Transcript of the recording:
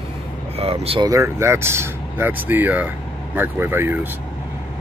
So there, that's the microwave I use.